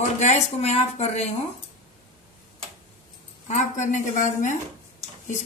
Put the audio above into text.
और गैस को मैं ऑफ कर रही हूँ। ऑफ करने के बाद में इस।